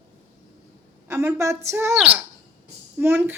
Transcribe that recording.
আমার বাচ্চা মন।